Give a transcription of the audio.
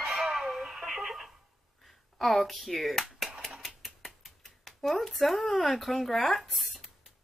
Oh, cute. Well done. Congrats.